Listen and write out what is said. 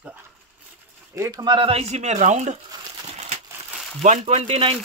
एक हमारा था इसी में राउंड 129।